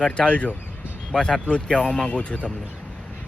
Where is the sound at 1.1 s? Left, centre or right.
Centre.